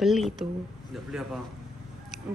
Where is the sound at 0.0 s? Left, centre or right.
Centre.